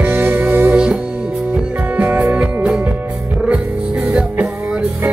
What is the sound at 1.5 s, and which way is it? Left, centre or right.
Music, right.